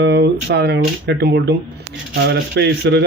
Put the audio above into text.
സാധനങ്ങളും നെട്ടും ബോൾട്ടും അതുപോലെ സ്പേസർ.